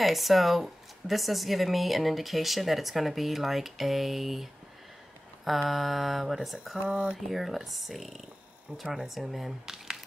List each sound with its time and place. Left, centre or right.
0.0 s speech: centre
6.9 s speech: centre
7.2 s speech: centre